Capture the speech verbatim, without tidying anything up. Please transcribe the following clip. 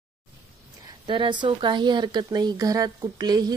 तर असो, काही हरकत नाही. घरात कुठलेही.